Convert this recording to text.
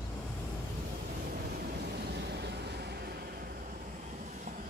(no speech)